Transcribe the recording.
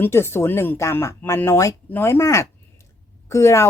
0.01 กรัมอ่ะมันน้อยน้อยมาก คือเรา